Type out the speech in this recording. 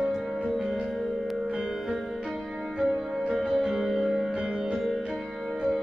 (no speech)